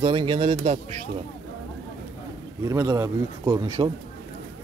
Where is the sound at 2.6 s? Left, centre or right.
Centre.